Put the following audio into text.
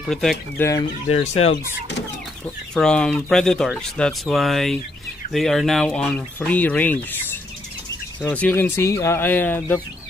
Protect themselves from predators. That's why they are now on free range. So as you can see, the